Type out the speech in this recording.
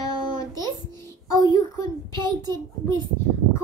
So this, oh, you could paint it with.